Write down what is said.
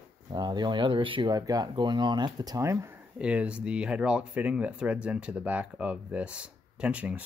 The only other issue I've got going on at the time is the hydraulic fitting that threads into the back of this tensioning